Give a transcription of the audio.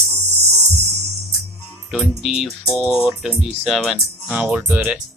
24, 27 ആ വോൾട്ട് വരെ.